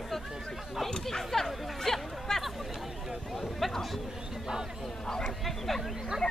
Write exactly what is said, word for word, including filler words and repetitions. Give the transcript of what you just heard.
Viens, passe.